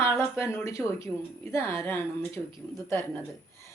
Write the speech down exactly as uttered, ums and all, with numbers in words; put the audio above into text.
ആളപ്പം എന്നോട് ചോദിക്കും, ഇതാരാണെന്ന് ചോദിക്കും ഇത് തരണത്.